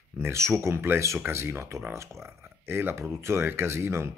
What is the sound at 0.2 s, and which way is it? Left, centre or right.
Speech, right.